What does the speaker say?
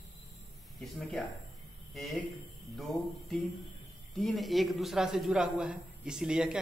इसमें क्या है, 1 2 3, 3 एक दूसरा से जुड़ा हुआ है, इसलिए क्या।